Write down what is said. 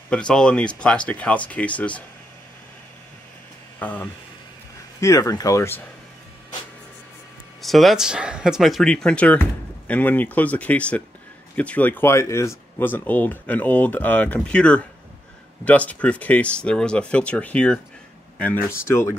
But it's all in these plastic house cases. Few different colors. So that's my 3D printer, and when you close the case, it gets really quiet. It was an old computer dustproof case. There was a filter here, and there's still